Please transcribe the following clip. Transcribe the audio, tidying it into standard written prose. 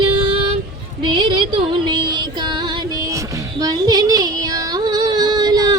வேறு துணை காணே வந்தனையாலா.